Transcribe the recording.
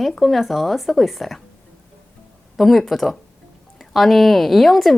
꾸며서 쓰고 있어요. 너무 예쁘죠? 아니, 이영지.